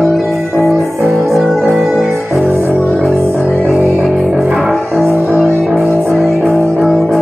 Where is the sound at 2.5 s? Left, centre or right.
Right.